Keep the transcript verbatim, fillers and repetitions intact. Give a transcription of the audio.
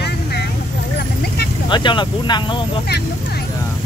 Mà hột lựu là mình mới cắt được. Ở trong là củ năng đúng không cô? Củ năng đúng rồi. Dạ.